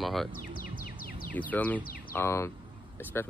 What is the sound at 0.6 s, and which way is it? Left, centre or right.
Music, left.